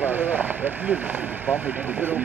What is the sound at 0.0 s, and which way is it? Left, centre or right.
Speech, right.